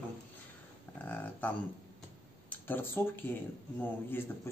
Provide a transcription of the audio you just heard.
Там торцовки, но есть, допустим,